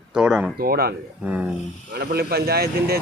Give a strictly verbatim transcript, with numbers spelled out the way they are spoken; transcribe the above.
തോടാണ്. തോടാണിത്. ഉം. മാടപ്പള്ളി പഞ്ചായത്തിന്റെ.